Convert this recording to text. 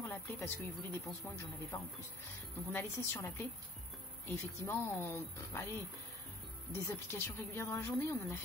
La plaie parce qu'il voulait des pansements et que j'en avais pas en plus. Donc on a laissé sur la plaie. Et effectivement, allez, des applications régulières dans la journée, on en a fait.